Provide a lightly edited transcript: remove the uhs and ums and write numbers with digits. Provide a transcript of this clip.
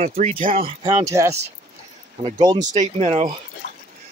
A 3-pound test on a Golden State minnow.